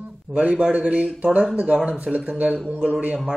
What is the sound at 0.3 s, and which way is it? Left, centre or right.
A man's voice, right.